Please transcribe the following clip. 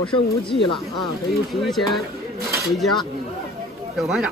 所剩无几了啊，可以提前回家。